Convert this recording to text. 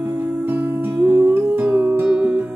(no speech)